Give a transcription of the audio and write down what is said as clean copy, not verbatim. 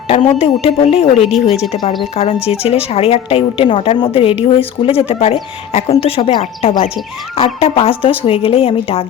8টার মধ্যে উঠে পড়লেই ও রেডি হয়ে যেতে পারবে, কারণ যে ছেলে 8:30টায় উঠে 9টার মধ্যে রেডি হয়ে স্কুলে যেতে পারে, এখন তো সবে 8টা বাজে। 8টা 5-10 হয়ে গেলেই আমি ডাক।